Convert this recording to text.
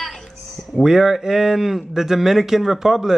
We are in the Dominican Republic.